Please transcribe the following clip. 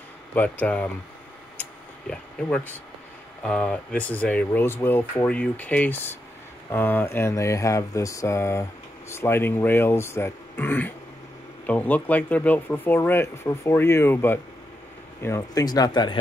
But yeah, it works. This is a Rosewill 4U case, and they have this sliding rails that don't look like they're built for 4U, but you know, thing's not that heavy.